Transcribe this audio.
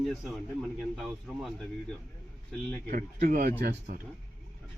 ఏం చేస్తామంటే మనకి ఎంత అవసరమో అంత వీడియో సెల్లకి కరెక్ట్గా చేస్తారు.